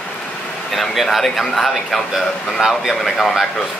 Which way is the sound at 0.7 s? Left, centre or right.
Centre.